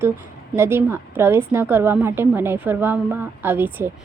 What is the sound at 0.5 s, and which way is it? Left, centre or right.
A woman's voice, centre.